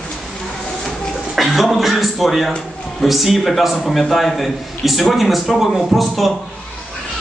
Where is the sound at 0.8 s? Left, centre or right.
Centre.